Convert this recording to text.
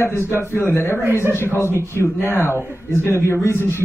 Have this gut feeling that every reason she calls me cute now is going to be a reason she